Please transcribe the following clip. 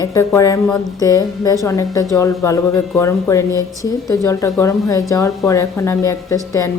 একটা কড়াইয়ের মধ্যে বেশ অনেকটা জল ভালোভাবে গরম করে নিয়েছি। তো জলটা গরম হয়ে যাওয়ার পর এখন আমি একটা স্ট্যান্ড।